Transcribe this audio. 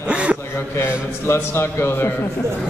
I was like, okay, let's not go there.